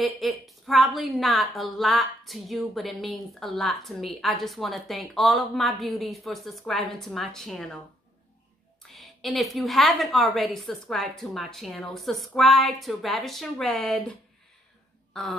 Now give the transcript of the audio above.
It's probably not a lot to you, but it means a lot to me. I just want to thank all of my beauties for subscribing to my channel. And if you haven't already subscribed to my channel, subscribe to Ravishing Red.